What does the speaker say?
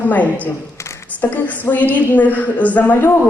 Фрагментів, з таких своєрідних замальовок.